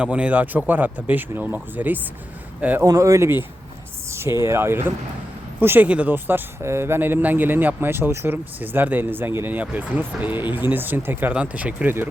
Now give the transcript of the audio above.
Aboneye daha çok var. Hatta 5000 olmak üzereyiz. Onu öyle bir şeye ayırdım. Bu şekilde dostlar, ben elimden geleni yapmaya çalışıyorum. Sizler de elinizden geleni yapıyorsunuz. İlginiz için tekrardan teşekkür ediyorum.